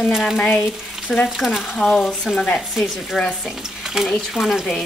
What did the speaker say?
That I made, so that's going to hold some of that Caesar dressing, and each one of these.